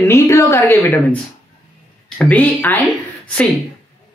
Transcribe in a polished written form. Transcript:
నీటిలో కరిగే vitamins B and C.